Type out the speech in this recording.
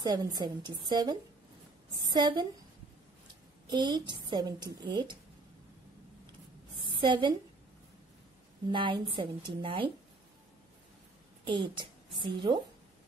7 77, 7 8 78, 7 9 79, 8 0.